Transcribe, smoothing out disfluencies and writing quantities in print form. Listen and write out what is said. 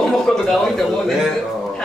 思うことが多いと思うんです。